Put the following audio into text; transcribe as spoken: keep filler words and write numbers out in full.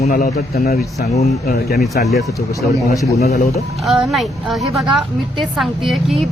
Phone आला होता त्यांना वि- सांगून अ, की आम्ही चालले असं चौकशीला, कोणाशी बोलणं झालं होतं? अ, नाही, अ, हे बघा, मी तेच सांगतेय की.